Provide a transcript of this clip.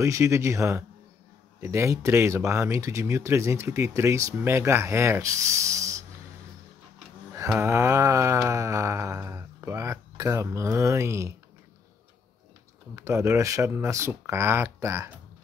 2 GB de RAM. DDR3, barramento de 1333 MHz. Ah, placa mãe. Computador achado na sucata.